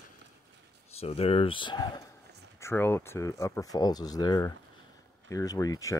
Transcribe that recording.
So there's the trail to Upper Falls is there. Here's where you check.